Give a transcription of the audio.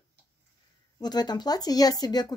Вот в этом платье я себе купила.